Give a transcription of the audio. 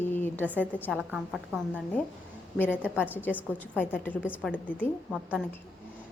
ఈ డ్రెస్ అయితే చాలా కంఫర్ట్గా ఉందండి. మీరైతే పర్చేజ్ చేసుకోవచ్చు. 530 రూపీస్ పడుద్ది ఇది మొత్తానికి.